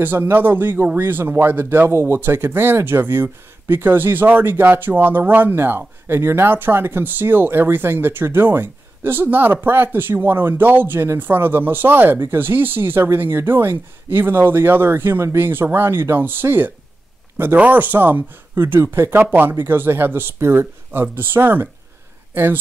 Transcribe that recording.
Is another legal reason why the devil will take advantage of you, because he's already got you on the run now, and you're now trying to conceal everything that you're doing. This is not a practice you want to indulge in in front of the Messiah, because he sees everything you're doing, even though the other human beings around you don't see it. But there are some who do pick up on it because they have the spirit of discernment. And